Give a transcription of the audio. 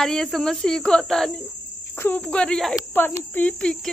ये सब सीखतानी, खूब गरियाई पानी पी पी के।